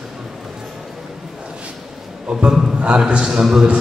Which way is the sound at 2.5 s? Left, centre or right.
Centre.